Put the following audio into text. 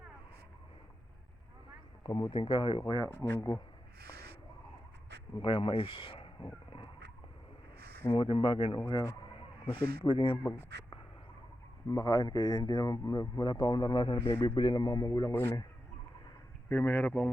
Kamuting kahoy o kaya munggo o kaya mais. Kamuting bagay o kaya basta pwede nga pag makain kaya hindi naman, wala pa akong naranasan na pinagbibili ng mga magulang ko yun eh. Kaya mahirap ang.